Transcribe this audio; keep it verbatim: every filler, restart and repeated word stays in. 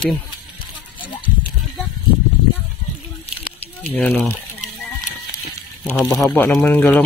Yan o. Mahaba-haba naman ang galamay.